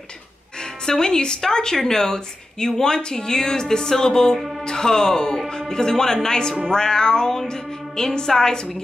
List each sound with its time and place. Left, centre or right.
0.8 s a woman's voice: left